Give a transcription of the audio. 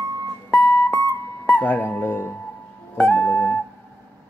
ផ្សាយឡើងលើអូសមកលើវិញ។